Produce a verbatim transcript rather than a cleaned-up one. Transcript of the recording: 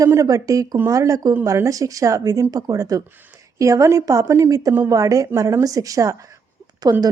బట్టి కుమారులకు మరణశిక్ష విధింపకూడదు. ఎవని పాప నిమిత్తము వాడే మరణము శిక్ష పొందును.